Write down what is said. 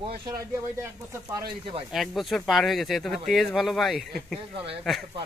বয়সের আইডিয়া ভাই, এটা 1 বছর পার হয়ে গেছে ভাই। 1 বছর পার হয়ে গেছে। তবে তেজ ভালো ভাই। তেজ ভালো, 1 বছর পার।